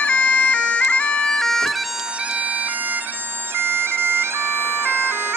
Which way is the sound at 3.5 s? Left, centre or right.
Right.